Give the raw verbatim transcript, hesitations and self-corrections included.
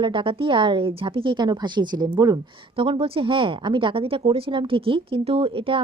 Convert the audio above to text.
ডাকাতি আর ঝাঁপিকে কেন ফাঁসিয়েছিলেন বলুন। তখন বলছে হ্যাঁ, আমি ডাকাতিটা করেছিলাম ঠিকই, কিন্তু এটা।